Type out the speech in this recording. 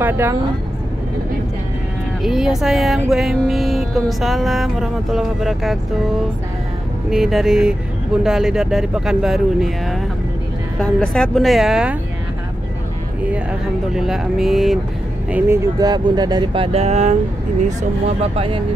Padang. Iya sayang Bu Emi, Waalaikumsalam warahmatullahi wabarakatuh. Ini dari Bunda Leader dari Pekanbaru nih ya. Alhamdulillah. Alhamdulillah sehat Bunda ya. Iya, alhamdulillah. Iya, alhamdulillah, amin. Nah, ini juga Bunda dari Padang. Ini semua bapaknya ini.